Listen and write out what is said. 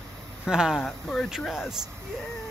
For a dress. Yay!